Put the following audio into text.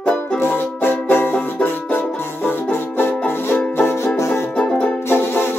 (no speech)